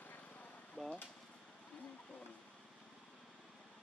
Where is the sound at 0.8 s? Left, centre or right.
Left.